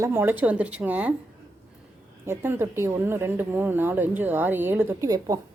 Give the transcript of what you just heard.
எல்லாம் முளைச்சி வந்துருச்சுங்க. எத்தனை தொட்டி? 1 2 3 4 5 6 7 தொட்டி வைப்போம்.